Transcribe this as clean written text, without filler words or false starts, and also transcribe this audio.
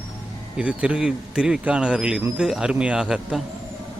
இது திருவிக்கா நகரிலிருந்து அருமையாகத்தான்.